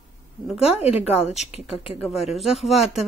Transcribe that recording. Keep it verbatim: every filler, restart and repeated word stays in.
Дуга или галочки, как я говорю. Захватываем.